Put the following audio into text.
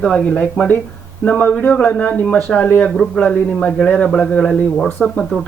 Like ಮಾಡಿ. ನಮ್ಮ ವಿಡಿಯೋಗಳನ್ನು ನಿಮ್ಮ ಶಾಲೆಯ ಗ್ರೂಪ್ಗಳಲ್ಲಿ, ನಿಮ್ಮ ಗೆಳೆಯರ ಬಳಗಗಳಲ್ಲಿ, ವಾಟ್ಸಪ್ ಮತ್ತು.